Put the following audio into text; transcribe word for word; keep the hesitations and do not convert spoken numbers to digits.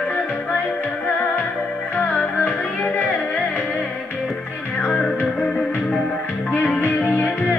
Gaýtala sazyňy ýene, gelsene arzuwym, gel gel ýene.